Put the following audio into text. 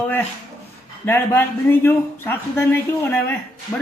હવે દાળ ભાત બની ગયું, શાક સુધારી નાખ્યું અને હવે.